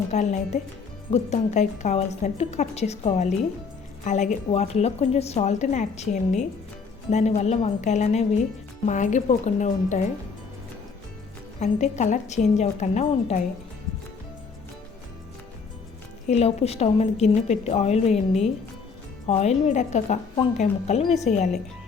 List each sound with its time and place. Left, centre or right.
0.1 s a woman's voice: left
11.6 s a woman's voice: left
16.3 s a woman's voice: left